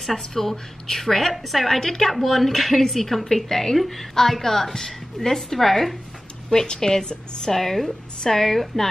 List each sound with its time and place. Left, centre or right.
0.0 s a woman's voice: centre
6.5 s a woman's voice: centre
7.5 s a woman's voice: centre